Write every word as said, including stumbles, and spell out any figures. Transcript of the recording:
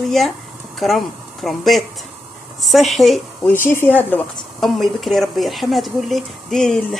شوية كرم كرمبيط صحي ويجي في هذا الوقت. أمي بكري ربي يرحمها تقول لي ديري.